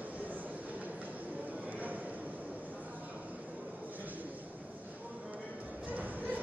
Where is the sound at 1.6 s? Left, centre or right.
Right.